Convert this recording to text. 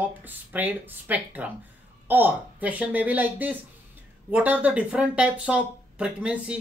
Spread spectrum. Or question may be like this: what are the different types of frequency?